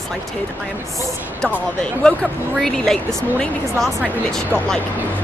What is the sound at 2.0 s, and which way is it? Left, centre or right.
Speech, centre.